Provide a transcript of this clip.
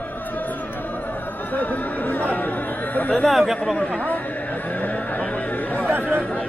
أعطيناهم في قبل.